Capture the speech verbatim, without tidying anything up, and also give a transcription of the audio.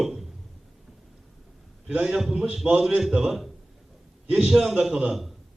Plan yapılmış, mağduriyet de var. Yeşil alanda kalan.